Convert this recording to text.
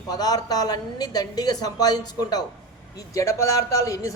పదార్థాలన్నీ దండిగా సంపాదించుకుంటావు. ఈ జడ పదార్థాలు ఎన్ని